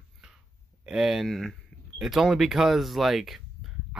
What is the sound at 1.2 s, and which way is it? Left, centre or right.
Speech, centre.